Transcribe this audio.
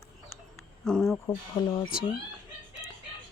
আমিও খুব ভালো আছি।